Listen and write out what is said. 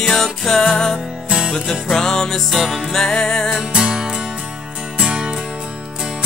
Your cup with the promise of a man.